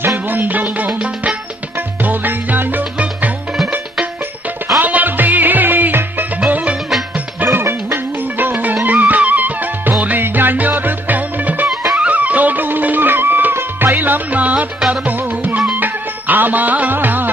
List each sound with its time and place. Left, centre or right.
0.3 s music: right
4.8 s music: right
6.4 s music: right
7.4 s music: right
8.4 s music: right